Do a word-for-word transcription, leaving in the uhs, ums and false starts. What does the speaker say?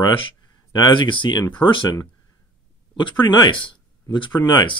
Now, as you can see in person, looks pretty nice. Looks pretty nice.